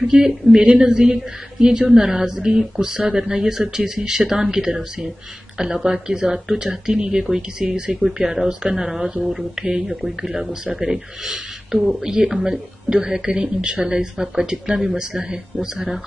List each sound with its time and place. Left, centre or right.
0.1 s speech: centre
1.9 s speech: centre
8.2 s speech: centre
9.6 s speech: centre
9.8 s speech: centre